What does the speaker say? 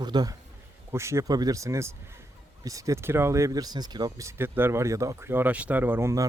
Burada koşu yapabilirsiniz. Bisiklet kiralayabilirsiniz. Kiralık bisikletler var ya da akülü araçlar var. Onlar